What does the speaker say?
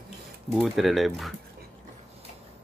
Butere lebu.